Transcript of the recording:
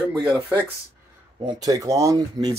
We got to fix. Won't take long. Needs